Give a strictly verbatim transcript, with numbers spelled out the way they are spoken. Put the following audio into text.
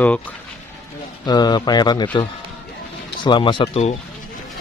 Untuk eh, pangeran itu selama satu.